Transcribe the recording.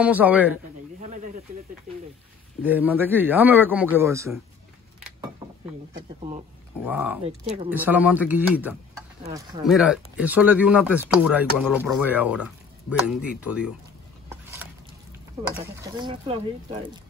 Vamos a ver. Déjame derretir este chin de mantequilla. Déjame ver cómo quedó ese. Sí, porque como Wow. Esa es la mantequillita. Ajá. Mira, eso le dio una textura ahí cuando lo probé ahora. Bendito Dios. Para que quede más flojito ahí.